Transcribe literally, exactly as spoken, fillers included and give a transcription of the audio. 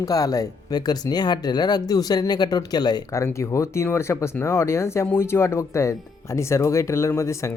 का आलाय? मेकर्सने हा ट्रेलर अगदी हुशारीने कटआउट केलाय, कारण की हो, तीन वर्षापासून ऑडियन्स या मूवीची वाट बघतायत आणि सर्व काही ट्रेलरमध्ये.